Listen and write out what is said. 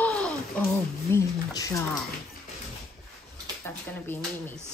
Oh, Mimi-chan. That's gonna be Mimi's.